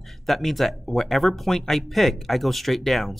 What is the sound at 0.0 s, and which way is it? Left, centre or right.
Speech, centre.